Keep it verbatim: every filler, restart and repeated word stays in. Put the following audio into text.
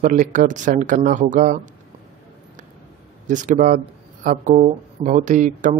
पर लिखकर सेंड करना होगा, जिसके बाद आपको बहुत ही कम।